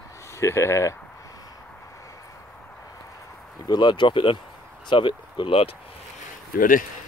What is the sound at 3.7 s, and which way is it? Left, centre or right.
Speech, left.